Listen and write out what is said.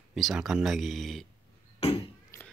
Misalkan lagi.